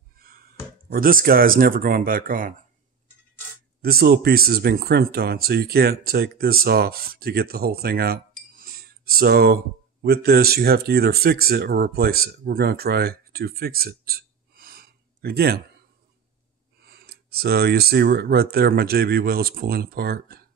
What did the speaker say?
Or this guy is never going back on. This little piece has been crimped on, so you can't take this off to get the whole thing out. So with this, you have to either fix it or replace it. We're going to try to fix it again. So you see right there, my JB Weld's pulling apart.